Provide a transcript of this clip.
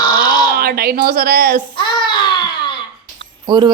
Dinosaurs. ஒரு.